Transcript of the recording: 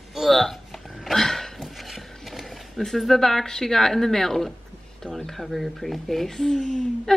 Ugh. This is the box she got in the mail. Oh, don't want to cover your pretty face.